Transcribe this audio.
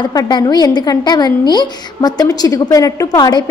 బాధపడ్డాను. ఎందుకంటే అవన్నీ మొత్తం చిదిగిపోయినట్టు పాడైపోయి.